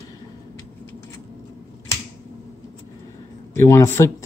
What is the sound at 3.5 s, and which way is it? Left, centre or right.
Speech, centre.